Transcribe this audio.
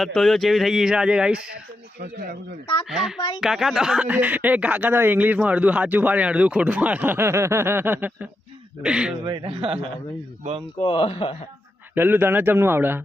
તો જો ચેવી થઈ ગઈ છે આજે ગાઈસ. કાકા તો ઇંગ્લિશમાં અડધું સાચું પાડે, અડધું ખોટું પાડે. બંકો. ડલ્લુ, તને ચમનું આવડે?